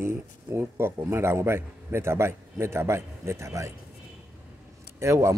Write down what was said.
Wọ́n pọ̀pọ̀ mọ́ra wọn báyìí, mẹ́ta báyìí, mẹ́ta báyìí, mẹ́ta báyìí. Ẹ wà.